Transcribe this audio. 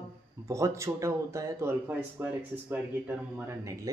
बहुत छोटा होता है तो alpha square x square ये टर्म हमारा नेग्लेक्ट।